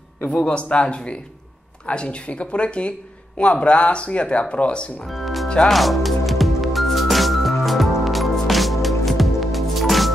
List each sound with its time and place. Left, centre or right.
0.3 s speech: centre
5.0 s music: centre